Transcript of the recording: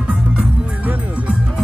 Indian music.